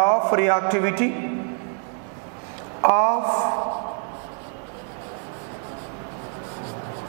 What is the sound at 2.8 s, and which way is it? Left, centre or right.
Speech, centre.